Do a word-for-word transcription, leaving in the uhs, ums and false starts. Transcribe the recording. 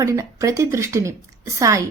పడిన ప్రతి దృష్టిని సాయి.